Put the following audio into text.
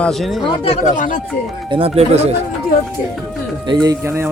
আসেনি, এনার প্লেট এসেছে। এইখানে।